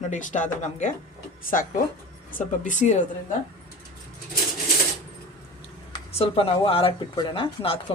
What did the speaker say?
ನೋಡಿ, ಇಷ್ಟ ಆದರೆ ನಮಗೆ ಸಾಕು. ಸ್ವಲ್ಪ ಬಿಸಿ ಇರೋದ್ರಿಂದ ಸ್ವಲ್ಪ ನಾವು ಆರಾಕ್ ಬಿಟ್ಬಿಡೋಣ. ನಾದ್ಕೊಂಡು.